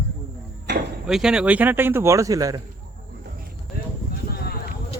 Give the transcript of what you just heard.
ওইখানেরটা কিন্তু বড় ছিল আর।